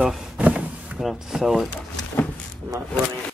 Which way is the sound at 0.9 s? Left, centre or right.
Centre.